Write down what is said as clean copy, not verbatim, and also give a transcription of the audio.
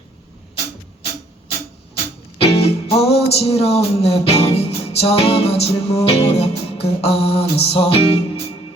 어지러운 내 방이 작아질 무렵 그 안에서.